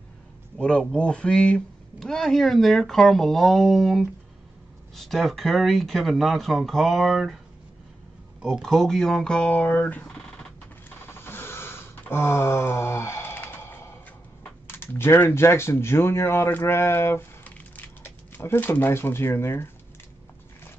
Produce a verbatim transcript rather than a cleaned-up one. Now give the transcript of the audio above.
What up, Wolfie? Uh, here and there. Karl Malone, Steph Curry, Kevin Knox on card, Okogie on card. Uh, Jaren Jackson Junior autograph. I've hit some nice ones here and there.